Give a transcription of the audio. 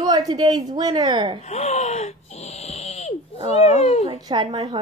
You are today's winner. Oh, I tried my hardest.